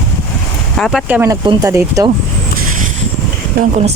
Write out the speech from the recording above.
Apat kami nagpunta dito. Ewan ko na.